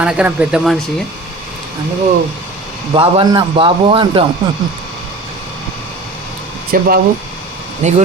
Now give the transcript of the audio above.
మనకన్నా పెద్ద మనిషి, అందుకు బాబన్న బాబు అంటాం. చెప్పు బాబు, నీ.